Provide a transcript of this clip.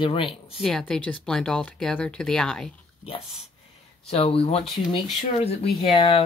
The rings. Yeah, they just blend all together to the eye. Yes. So we want to make sure that we have.